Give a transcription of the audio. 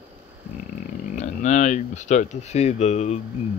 And now you can start to see the